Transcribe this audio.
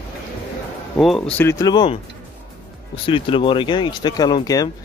O усилитель bormi? Усилитель bor ekan, ikkita kolonka ham.